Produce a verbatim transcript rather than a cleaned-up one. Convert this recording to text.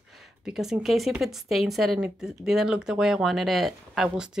because in case if it stains it and it didn't look the way I wanted it, I will still